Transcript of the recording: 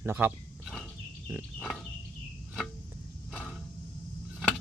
นะครับ